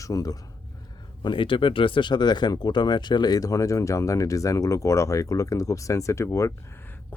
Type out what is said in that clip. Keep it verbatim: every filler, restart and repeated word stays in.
সুন্দর। মানে এই টাইপের ড্রেসের সাথে দেখেন কোটা ম্যাটেরিয়াল এই ধরনের যখন জামদানি ডিজাইনগুলো করা হয়, এগুলো কিন্তু খুব সেন্সিটিভ ওয়ার্ক।